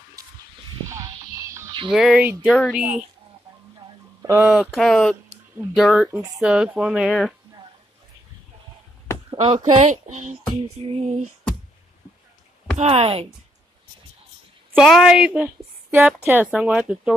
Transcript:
Very dirty, kind of dirt and stuff on there. Okay, 1, 2, 3, 5. 5 step test. I'm going to have to throw.